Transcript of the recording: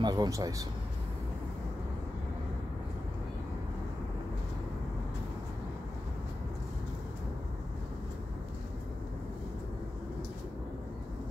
Más bonsáis.